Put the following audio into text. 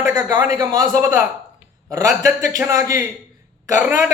ಕರ್ನಾಟಕ ಗಾಣಿಗ ಮಹಾಸಭಾದ ರಾಜ್ಯಾಧ್ಯಕ್ಷನಾಗಿ ಕರ್ನಾಟಕ.